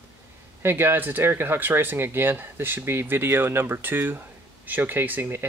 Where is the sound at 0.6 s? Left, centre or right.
Right.